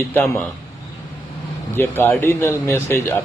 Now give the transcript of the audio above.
ગીતામાં જે cardinal message.